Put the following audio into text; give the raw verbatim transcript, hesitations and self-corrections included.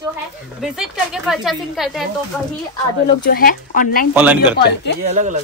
जो है विजिट करके परचेसिंग करते हैं, तो वही आधे लोग जो है ऑनलाइन ऑनलाइन करते हैं। ये अलग अलग।